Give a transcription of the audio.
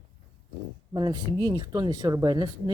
У мене в сім'ї ніхто не сьорбає, не